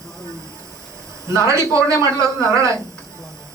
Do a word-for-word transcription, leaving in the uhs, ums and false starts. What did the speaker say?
नारळी पौर्णिमा म्हटलं तर नारळ आहे.